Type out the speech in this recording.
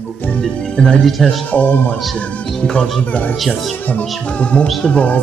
Offended thee, and I detest all my sins because of thy just punishment, but most of all